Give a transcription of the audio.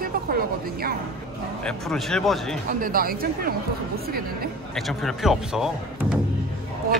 실버 컬러거든요. 애플은 실버지. 아, 근데 나 액정 필름 없어서 못 쓰겠는데? 액정 필요 없어. 와.